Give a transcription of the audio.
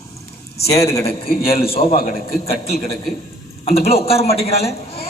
சேரு கிடக்கு, 7 சோபா கிடக்கு, கட்டில் கிடக்கு, அந்த பிள்ளை உட்கார மாட்டேங்கிறாளே.